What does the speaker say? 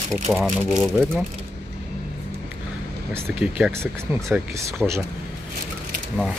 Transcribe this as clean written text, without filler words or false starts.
Бо погано було видно. Ось такий кексик. Ну, це якесь схоже на